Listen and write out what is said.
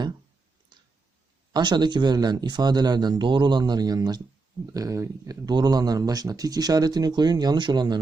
Aşağıdaki verilen ifadelerden doğru olanların yanına, doğru olanların başına tik işaretini koyun. Yanlış olanların